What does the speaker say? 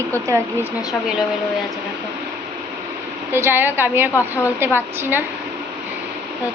করতে বাকি বিছানা সব এলোমেলো হয়ে আছে দেখো। তো যাই হোক, আমি আর কথা বলতে পারছি না। তো।